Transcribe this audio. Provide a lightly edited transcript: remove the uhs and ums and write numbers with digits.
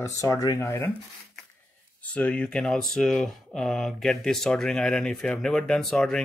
Soldering iron. So you can also get this soldering iron if you have never done soldering.